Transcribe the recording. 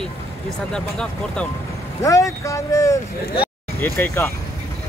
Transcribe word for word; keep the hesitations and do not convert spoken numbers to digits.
ఈ సందర్భంగా కోరుతా ఉన్నాం. జై కాంగ్రెస్. ఏకైక.